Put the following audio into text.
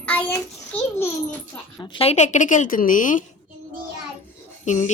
Flight ఎక్కడికి వెళ్తుంది? India.